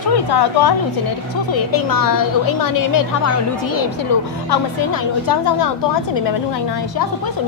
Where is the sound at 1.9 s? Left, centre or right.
Left.